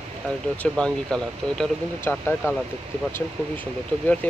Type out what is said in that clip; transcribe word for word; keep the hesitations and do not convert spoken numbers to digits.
আর এটা হচ্ছে বাঙ্গি কালার। তো এটারও কিন্তু চারটা কালার দেখতে পাচ্ছেন, খুবই সুন্দর। তো ভিউয়ার্স।